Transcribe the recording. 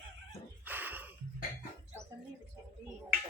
เอาสำลีไปเช็ดดี